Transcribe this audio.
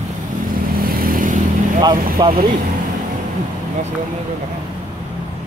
Favori. No, se ve muy relajado.